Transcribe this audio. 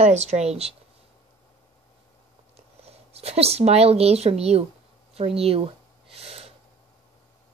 Strange. Smile games from you. For you.